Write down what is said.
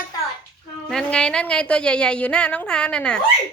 นั่นไง นั่นไงตัวใหญ่ ๆ อยู่หน้าน้องทานน่ะน่ะ